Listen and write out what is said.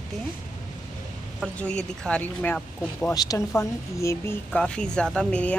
हैं। और जो ये दिखा रही हूँ मैं आपको बॉस्टन फन, ये भी काफ़ी ज़्यादा मेरे यहाँ।